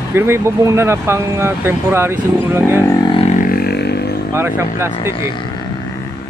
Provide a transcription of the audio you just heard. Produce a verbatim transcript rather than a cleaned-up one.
Pero may bubong na na pang uh, temporary siguro lang yan. Para siyang plastic eh.